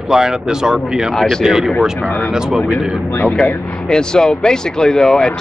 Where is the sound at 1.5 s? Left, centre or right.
Centre.